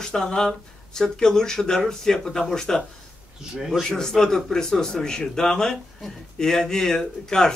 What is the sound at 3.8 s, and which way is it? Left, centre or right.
Speech, centre.